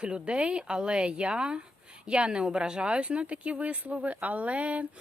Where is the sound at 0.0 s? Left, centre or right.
Centre.